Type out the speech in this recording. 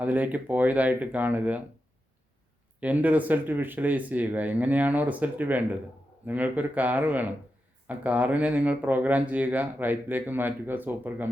അതിലേക്ക് പോയതായിട്ട് കാണുക. End result visualise ചെയ്യുക. എങ്ങനെയാണോ റിസൾട്ട് വേണ്ടത്. നിങ്ങൾക്കൊരു കാറ് വേണം. ആ കാറിനെ നിങ്ങൾ പ്രോഗ്രാം ചെയ്യുക, റൈറ്റിലേക്ക് മാറ്റുക, സൂപ്പർ.